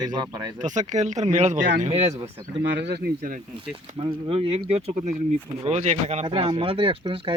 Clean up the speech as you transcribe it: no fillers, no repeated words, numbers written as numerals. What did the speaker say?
वापरायचं. तसं केलं तर मेळच बसत नाही. आता मेळच बसत नाही. महाराजांनी विचारायचं, मला रोज एक दिवस चुकत नाही मी फोन. रोज एकमेकांना फोन आता आम्हाला तरी एक्सपिरियन्स काय.